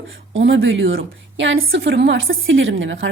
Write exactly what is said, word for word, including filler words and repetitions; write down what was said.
ona bölüyorum. Yani sıfırım varsa silerim demek.